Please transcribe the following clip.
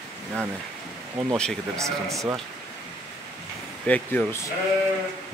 Yani onun o şekilde bir sıkıntısı var. Bekliyoruz.